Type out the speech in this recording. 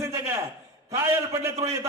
செஞ்சாங்க. காயல்பட்டினத்துடைய.